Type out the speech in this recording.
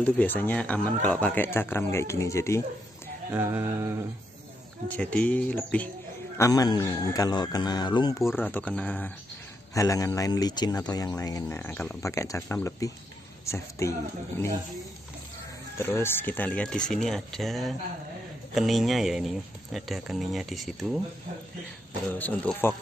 Itu biasanya aman kalau pakai cakram kayak gini. Jadi lebih aman kalau kena lumpur atau kena halangan lain, licin atau yang lain. Nah, kalau pakai cakram lebih safety ini. Terus kita lihat di sini ada keninya ya, ini ada keninya di situ. Terus untuk fork.